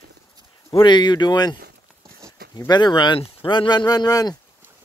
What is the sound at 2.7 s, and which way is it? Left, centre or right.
Speech, left.